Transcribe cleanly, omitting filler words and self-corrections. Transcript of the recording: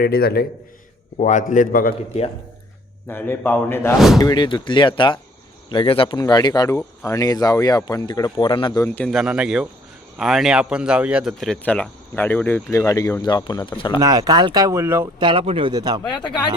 Ready झाले. वाजलेत बघा किती या. झाले 9:45. व्हिडिओ धुतली आता. लगेच आपण गाडी काढू आणि जाऊया आपण तिकडं. पोरांना दोन तीन जणांना घेऊ आणि आपण जाऊया जत्रेत. चला, गाडी उडी धुतली, गाडी घेऊन जाऊ आपण आता. चला. नाही, काल काय बोललो त्याला पण येऊ दे, थांब. आता गाडी.